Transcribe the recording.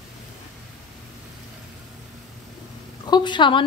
খুব সামান্য।